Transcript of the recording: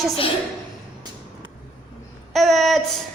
Başlasın. Evet.